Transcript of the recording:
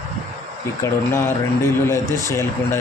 ఇక్కడ ఉన్న రెండు ఇల్లులు అయితే సేల్కుండా.